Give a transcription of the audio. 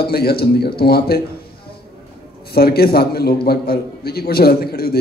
में गया चंडीगढ़, तो वहाँ पे सर के साथ में लोग बाग और विकी कौशल ऐसे खड़े हुए।